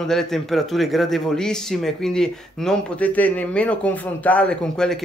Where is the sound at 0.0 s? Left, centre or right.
Centre.